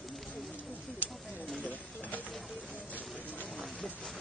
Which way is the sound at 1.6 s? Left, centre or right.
Left.